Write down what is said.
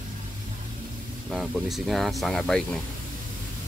Nah, kondisinya sangat baik nih.